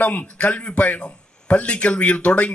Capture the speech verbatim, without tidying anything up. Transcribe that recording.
கல்வி பயணம் பள்ளி கல்வியில் தொடங்கி.